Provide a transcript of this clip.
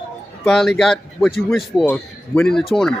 Finally got what you wished for, winning the tournament.